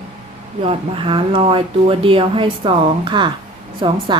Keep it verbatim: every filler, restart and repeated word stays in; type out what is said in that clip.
ยอดมหาลอยตัวเดียวให้สองค่ะสองสาม